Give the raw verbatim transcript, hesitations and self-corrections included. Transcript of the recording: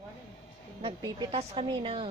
Nagpipitas kami na.